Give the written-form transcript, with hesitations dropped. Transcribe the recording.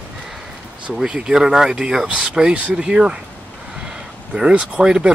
So we could get an idea of space in here. There is quite a bit.